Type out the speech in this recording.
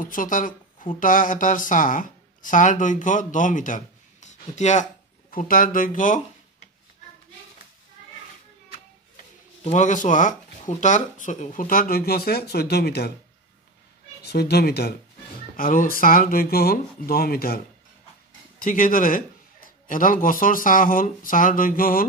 উচ্চতাৰ খুঁটা এটাৰ ছাঁৰ দৈৰ্ঘ্য 10 মিটাৰ। এতিয়া খুঁটাৰ দৈৰ্ঘ্য তোমালোকে চোৱা, খুঁটাৰ দৈৰ্ঘ্য আছে 14 মিটাৰ, 14 মিটাৰ আৰু ছাঁৰ দৈৰ্ঘ্য হ'ল 10 মিটাৰ। ঠিক সেইদৰে এডাল গছৰ ছাঁৰ দৈৰ্ঘ্য হ'ল।